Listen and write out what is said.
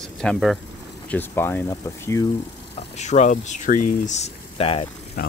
September, just buying up a few shrubs, trees that,